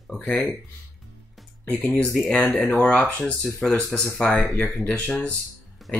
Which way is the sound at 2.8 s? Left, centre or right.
Centre.